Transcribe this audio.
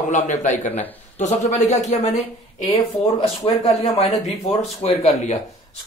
हमने अप्लाई करना है। तो सबसे पहले क्या किया मैंने, A4 square कर लिया minus B4 square कर लिया।